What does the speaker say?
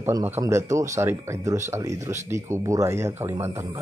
Depan makam Datuk Sarip Idrus Al-Idrus di Kuburaya, Kalimantan Barat.